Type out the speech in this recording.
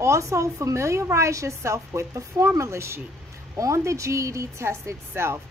Also, familiarize yourself with the formula sheet on the GED test itself.